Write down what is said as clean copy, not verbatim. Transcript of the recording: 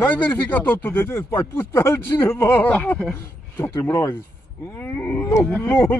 N-ai verificat totul, de ce? Ai pus pe altcineva. Da. Te-a tremurat, ai zis, nu, nu,